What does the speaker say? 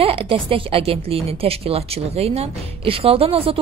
Dəstək Agentliyinin təşkilatçılığı ilə işğaldan azad.